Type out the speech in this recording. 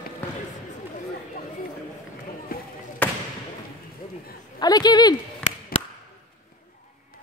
Allez Kevin.